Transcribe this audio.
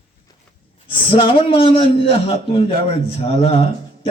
श्रावण महाराजांच्या हातून ज्यावेळेस झाला.